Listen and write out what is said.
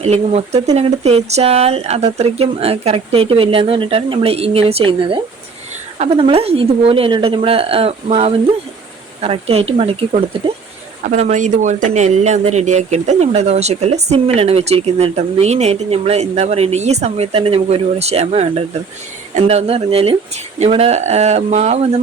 അല്ലെങ്കിൽ മൊത്തത്തിൽ അങ്ങോട്ട് തേച്ചാൽ അതത്രയ്ക്കും കറക്റ്റായിട്ട് വരില്ല എന്ന് പറഞ്ഞിട്ടാണ് നമ്മൾ ഇങ്ങനെ ചെയ്യുന്നത്. അപ്പോൾ നമ്മൾ ഇതുപോലെ തന്നെ നമ്മുടെ മാവൊന്ന് കറക്റ്റായിട്ട് മടക്കി കൊടുത്തിട്ട് അപ്പോൾ നമ്മൾ ഇതുപോലെ തന്നെ എല്ലാം ഒന്ന് റെഡിയാക്കി എടുത്ത് നമ്മുടെ ദോശക്കല്ല് സിമ്മിലാണ് വെച്ചിരിക്കുന്നത് കേട്ടോ. മെയിനായിട്ട് നമ്മൾ എന്താ പറയുന്നത്, ഈ സമയത്ത് തന്നെ നമുക്ക് ഒരുപാട് ക്ഷമ വേണ്ട കേട്ടോ. എന്താണെന്ന് പറഞ്ഞാൽ നമ്മുടെ മാവൊന്ന്